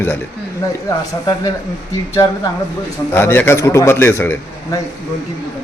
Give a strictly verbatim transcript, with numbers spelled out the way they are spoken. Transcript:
झाले. नाही, सात आठले, तीन चारले चांगलं ब- समजा. आणि एकाच कुटुंबातले हे सगळे? नाही, दोन तीन कुटुंब.